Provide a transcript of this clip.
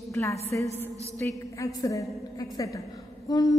Glasses, stick, etcetera. उन।